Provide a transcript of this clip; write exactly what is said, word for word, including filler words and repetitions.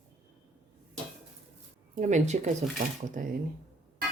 ಈಗ ಮೆಣಸಿನ್ಕಾಯಿ ಸ್ವಲ್ಪ ಹಾಕ್ಕೋತಾ ಇದ್ದೀನಿ.